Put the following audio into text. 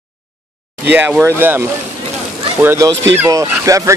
Yeah, we're them. We're those people that forget.